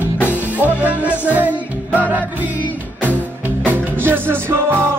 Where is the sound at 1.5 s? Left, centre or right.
Left.